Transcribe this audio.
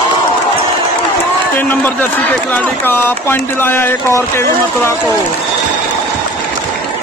3 number Jersey के खिलाड़ी का पॉइंट दिलाया एक और केवी मथुरा को।